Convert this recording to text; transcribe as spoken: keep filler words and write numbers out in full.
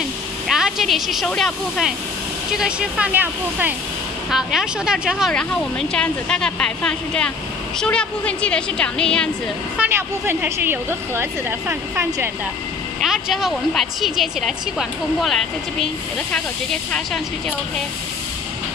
然后这里是收料部分，这个是放料部分。好，然后收到之后，然后我们这样子大概摆放是这样，收料部分记得是长那样子，放料部分它是有个盒子的，放放卷的。然后之后我们把气接起来，气管通过来，在这边有个插口，直接插上去就 OK。